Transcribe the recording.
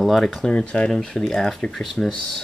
A lot of clearance items for the after Christmas.